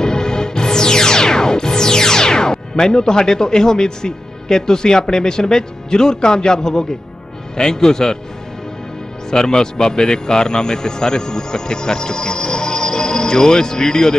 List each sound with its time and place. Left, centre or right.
0.0 s music: left
7.5 s speech: left
9.5 s speech: left